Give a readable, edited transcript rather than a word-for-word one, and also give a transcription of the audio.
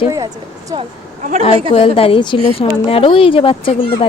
আর কোয়েল দাঁড়িয়ে ছিল সামনে, আর ওই যে বাচ্চাগুলো।